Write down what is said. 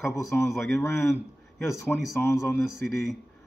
Couple songs, like it ran, he has 20 songs on this CD.